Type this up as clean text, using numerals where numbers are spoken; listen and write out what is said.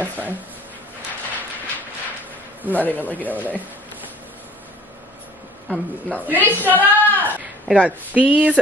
That's fine. I'm not even looking over there. I'm not looking. Judy, shut up! I got these.